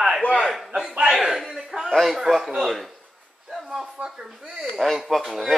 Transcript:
Why? A spider. I ain't fucking with it. That motherfucker big. I ain't fucking with him.